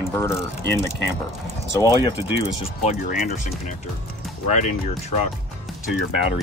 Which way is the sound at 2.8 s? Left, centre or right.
Left.